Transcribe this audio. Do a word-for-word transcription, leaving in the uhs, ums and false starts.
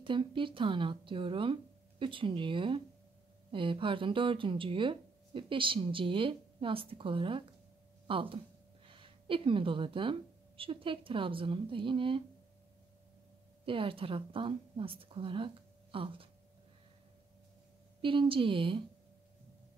Bir tane atlıyorum. Üçüncüyü, pardon dördüncüyü ve beşinciyi lastik olarak aldım. İpimi doladım. Şu tek trabzanımı da yine diğer taraftan lastik olarak aldım. Birinciyi,